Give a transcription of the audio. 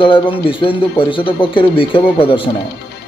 ଦଳ ଏବଂ ବିଶ୍ୱ ହିନ୍ଦୁ ପରିଷଦ ପକ୍ଷରୁ ବିକ୍ଷୋଭ ପ୍ରଦର୍ଶନ।